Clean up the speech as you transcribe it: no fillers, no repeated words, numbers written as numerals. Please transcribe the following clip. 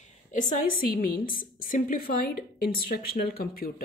SIC means Simplified Instructional Computer.